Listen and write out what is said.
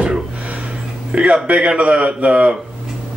To. You got big end of the